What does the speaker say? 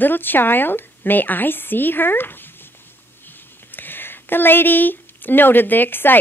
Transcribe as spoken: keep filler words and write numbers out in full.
Little child? May I see her?" The lady noted the excitement.